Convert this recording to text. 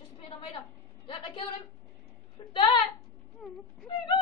Just Peter Meter. Yeah, I killed him. No!